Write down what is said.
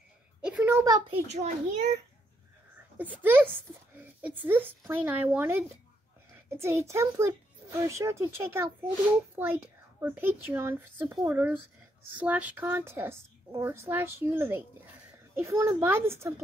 If you know about Patreon here, it's this plane I wanted. It's a template for sure to check out Foldable Flight or Patreon supporters slash contest or slash Univate. If you want to buy this template,